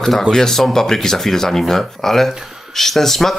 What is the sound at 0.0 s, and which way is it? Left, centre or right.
Speech, centre.